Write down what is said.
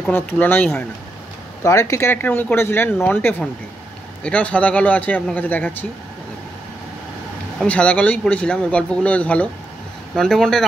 কোনো তুলনাই হয় না। তো আরেকটি ক্যারেক্টার উনি করেছিলেন নন্টে ফন্টে, এটাও সাদা কালো আছে, আপনার কাছে দেখাচ্ছি। আমি সাদা কালোই পড়েছিলাম, ওর গল্পগুলো বেশ ভালো। নন্টে ফন্টে।